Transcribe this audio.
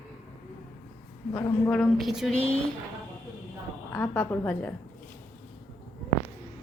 গরম গরম খিচুড়ি আর পাঁপড় ভাজা।